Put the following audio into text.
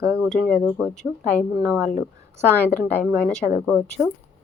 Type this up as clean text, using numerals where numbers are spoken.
కూర్చొని చదువుకోవచ్చు. టైం ఉన్న వాళ్ళు సాయంత్రం టైంలో అయినా చదువుకోవచ్చు.